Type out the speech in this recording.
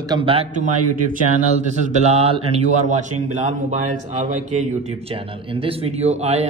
Welcome back to my YouTube channel. This is Bilal and you are watching Bilal Mobiles RYK YouTube channel. In this video, I